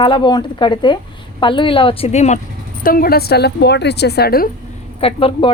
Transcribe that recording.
చాలా బాగుంటుంది కడితే. పళ్ళు ఇలా వచ్చింది. మొత్తం కూడా style of border ఇచ్చేసాడు, కట్ వర్క్.